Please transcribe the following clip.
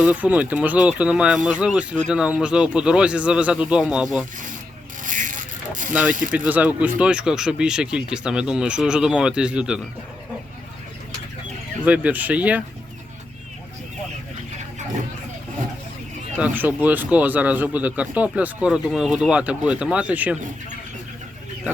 Телефонуйте, можливо, хто не має можливості, людина, можливо, по дорозі завезе додому або навіть і підвезе в якусь точку, якщо більша кількість, там, я думаю, що ви вже домовитесь з людиною. Вибір ще є. Так що обов'язково зараз вже буде картопля, скоро, думаю, годувати будете мати чим.